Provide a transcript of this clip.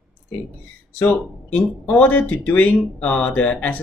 Okay, so in order to doing the